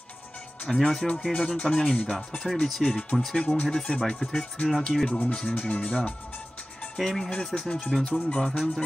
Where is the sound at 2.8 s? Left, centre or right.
Left.